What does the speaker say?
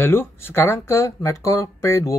Lalu sekarang ke Nitecore P20.